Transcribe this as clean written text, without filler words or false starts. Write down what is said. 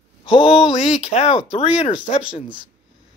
Holy cow, 3 interceptions.